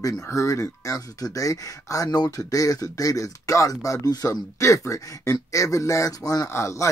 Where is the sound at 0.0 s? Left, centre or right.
Left.